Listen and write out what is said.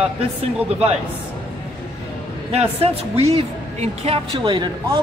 This single device. Now, since we've encapsulated all